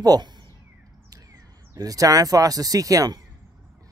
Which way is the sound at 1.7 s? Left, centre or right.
Right.